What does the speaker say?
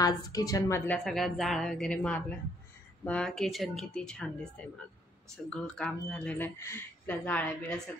आज किचनमधल्या सगळ्या जाळ्या वगैरे मारल्या. बघा किचन किती छान दिसतंय माझं. सगळं काम झालेलं आहे. इथल्या जाळ्या बिळ्या सगळं.